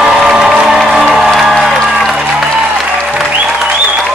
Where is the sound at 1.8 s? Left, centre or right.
Centre.